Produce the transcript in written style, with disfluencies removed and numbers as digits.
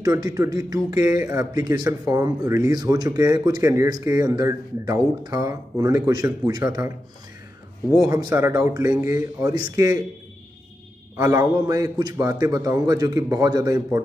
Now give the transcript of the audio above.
2022 के application form release हो चुके हैं। कुछ कैंडिडेट्स के अंदर डाउट था, उन्होंने क्वेश्चन पूछा था, वो हम सारा डाउट लेंगे और इसके अलावा मैं कुछ बातें बताऊंगा जो कि बहुत ज़्यादा इंपॉर्टेंट।